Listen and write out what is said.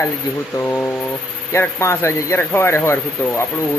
લગી હું તો ક્યારેક 5 વાગે, ક્યારેક સવારે સવારે સૂતો. આપણું.